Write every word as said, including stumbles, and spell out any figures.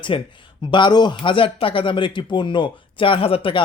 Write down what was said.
বারো হাজার টাকা দামের একটি পণ্য চার হাজার টাকা।